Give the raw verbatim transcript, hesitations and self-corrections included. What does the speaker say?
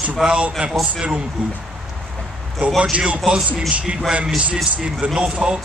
Trwał na posterunku. Dowodził polskim śmigłem myśliwskim w Northolt.